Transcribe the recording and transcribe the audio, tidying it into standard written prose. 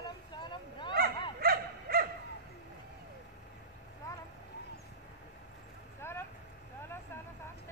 Slalom, slalom, bra. Slalom. Slalom, slalom, slalom, slalom.